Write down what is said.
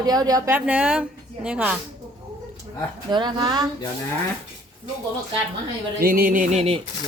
เดี๋ยวเดี๋ยวแป๊บนึงนี่ค่ะ เดี๋ยวนะคะ เดี๋ยวนะ ลูกก็มากัดมาให้ นี่นี่นี่นี่นี่.